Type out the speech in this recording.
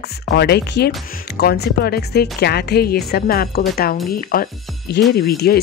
Order किए। कौन से प्रोडक्ट्स थे, क्या थे, ये सब मैं आपको बताऊंगी और ये वीडियो।